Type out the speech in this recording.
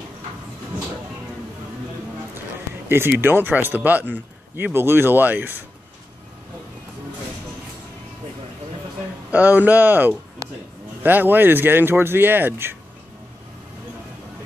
If you don't press the button, you will lose a life. Oh no! That light is getting towards the edge.